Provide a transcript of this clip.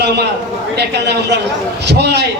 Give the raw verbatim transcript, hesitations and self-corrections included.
আমার এখানে আমরা সবাই।